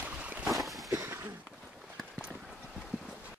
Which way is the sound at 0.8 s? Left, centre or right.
Right.